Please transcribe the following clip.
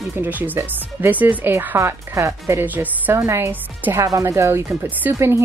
You can just use this. This is a hot cup that is just so nice to have on the go. You can put soup in here.